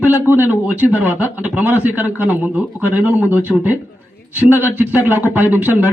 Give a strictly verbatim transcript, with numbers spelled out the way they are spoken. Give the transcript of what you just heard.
ఎంపీలకు నేను వచ్చిన తర్వాత, అంటే ప్రమాణ స్వీకారం కన్నా ముందు ఒక రెండు రోజుల ముందు వచ్చి ఉంటే చిన్నగా చిట్ చాట్ ఒక పది నిమిషాలు.